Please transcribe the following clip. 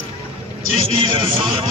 Chishti.